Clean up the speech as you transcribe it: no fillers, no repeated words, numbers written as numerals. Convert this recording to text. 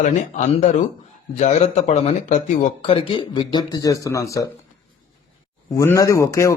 అందరూ జాగ్రత్త పడమని ప్రతి ఒక్కరికి విజ్ఞప్తి చేస్తున్నాను సార్. ఉన్నది ఒకే.